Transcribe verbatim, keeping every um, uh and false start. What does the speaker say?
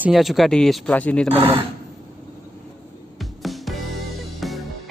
Juga di sebelah sini teman-teman.